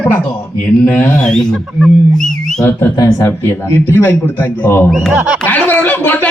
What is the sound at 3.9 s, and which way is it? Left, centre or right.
Speech, left.